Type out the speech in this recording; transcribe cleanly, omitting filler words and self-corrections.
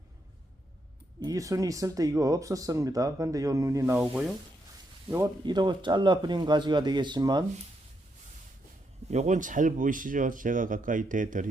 이 순이 있을 때 이거 없었습니다. 근데 요 눈이 나오고요. 요거 이러고 잘라버린 가지가 되겠지만 요건 잘 보이시죠? 제가 가까이 대드리.